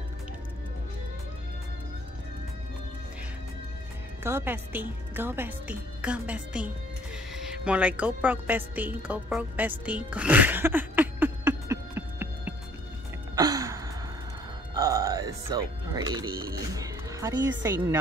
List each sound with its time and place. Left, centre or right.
4.2 s a woman's voice: centre
13.4 s gasp: centre
14.7 s music: centre
16.5 s a sound: centre
17.6 s speech: centre